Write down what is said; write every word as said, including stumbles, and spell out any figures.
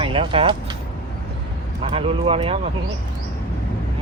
อีกแล้วครับ มารัวๆเลยครับวันนี้